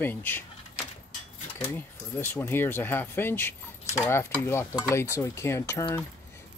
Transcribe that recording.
Inch. Okay, for this one here is a half inch. So after you lock the blade so it can't turn,